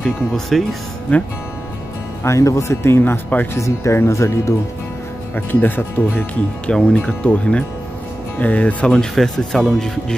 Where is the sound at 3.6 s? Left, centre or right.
Left.